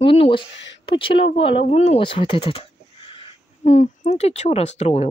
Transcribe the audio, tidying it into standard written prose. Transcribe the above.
В нос. Поцеловала в нос вот этот. Ну ты чё расстроил?